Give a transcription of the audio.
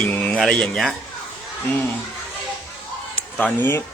อะไรอย่างเงี้ย ตอนนี้